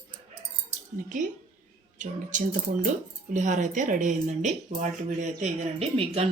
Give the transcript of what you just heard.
మనకి చూడండి, చింతపండు పులిహోర అయితే రెడీ అయిందండి. వాటి వీడియో అయితే ఇదేనండి. మీకు కానీ.